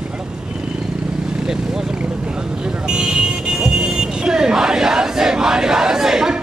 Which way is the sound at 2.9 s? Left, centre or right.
Right.